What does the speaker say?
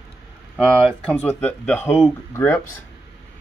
It comes with the Hogue grips.